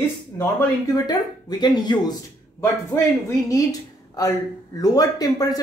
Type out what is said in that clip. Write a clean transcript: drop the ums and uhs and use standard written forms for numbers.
This normal incubator we can use, but when we need a lower temperature